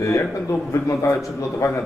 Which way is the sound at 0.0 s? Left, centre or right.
Left.